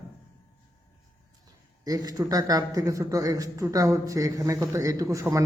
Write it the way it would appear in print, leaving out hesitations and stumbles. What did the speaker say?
X টুটা কার থেকে ছোট? এক্স টুটা হচ্ছে এখানে কত? এটুকু সমান।